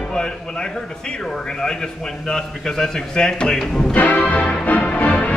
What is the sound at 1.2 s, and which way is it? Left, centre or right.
A man's voice, centre.